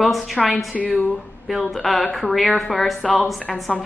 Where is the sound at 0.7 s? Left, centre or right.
Left.